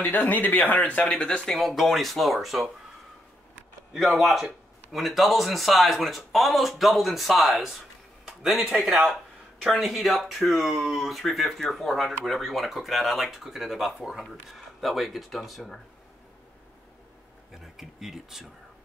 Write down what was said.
It doesn't need to be 170, but this thing won't go any slower, so you got to watch it. When it doubles in size, when it's almost doubled in size, then you take it out, turn the heat up to 350 or 400, whatever you want to cook it at. I like to cook it at about 400. That way it gets done sooner. And I can eat it sooner.